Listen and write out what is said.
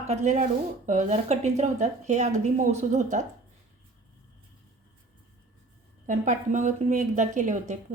पाकातले लाडू जरा कठीण तर होतात, हे अगदी मऊसूद होतात. कारण पाठीमागं पण मी एकदा केले होते.